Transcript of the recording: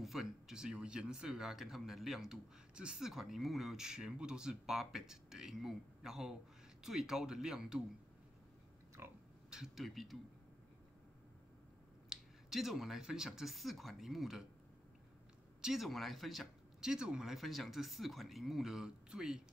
分就是有颜色啊，跟它们的亮度。这四款萤幕呢，全部都是8 bit 的萤幕，然后最高的亮度，哦，对比度。接着我们来分享这四款萤幕的，接着我们来分享这四款萤幕的最。